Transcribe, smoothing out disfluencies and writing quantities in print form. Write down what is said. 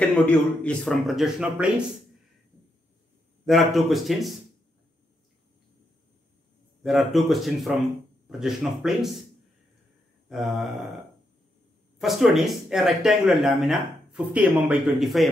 Second module is from projection of planes. There are two questions. There are two questions from projection of planes. First one is a rectangular lamina 50 mm by 25